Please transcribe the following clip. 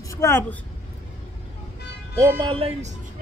Subscribers, all my ladies.